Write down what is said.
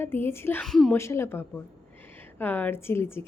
দিয়েছিলাম মশলা পাঁপড় আর chilli chicken.